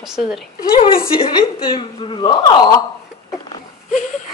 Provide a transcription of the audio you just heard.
På Siri. Jo, men ser du inte hur bra?